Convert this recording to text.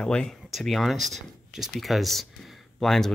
way, to be honest, just because blinds would